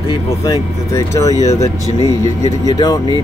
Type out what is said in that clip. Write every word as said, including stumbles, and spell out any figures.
People think that they tell you that you need. You, you, you don't need.